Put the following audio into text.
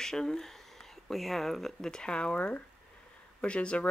We have the Tower, which is a